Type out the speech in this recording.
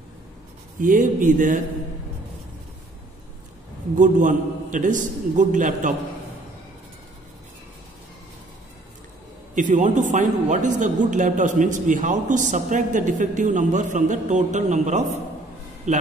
A be the good one, that is good laptop. If you want to find what is the good laptops means, we have to subtract the defective number from the total number of